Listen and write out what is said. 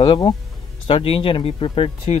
Available. Start the engine and be prepared to